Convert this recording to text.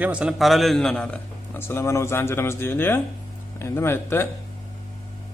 Masalan, parallel ulanadi. Masalan, mana bu zanjirimiz deylik. Endi mana yerda.